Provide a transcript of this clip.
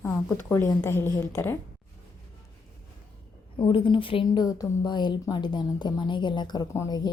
ಕುತ್ಕೊಳ್ಳಿ ಅಂತ ಹೇಳಿ ಹೇಳ್ತಾರೆ. ಹುಡುಗನ ಫ್ರೆಂಡು ತುಂಬ ಎಲ್ಪ್ ಮಾಡಿದ್ದಾನಂತೆ, ಮನೆಗೆಲ್ಲ ಕರ್ಕೊಂಡೋಗಿ.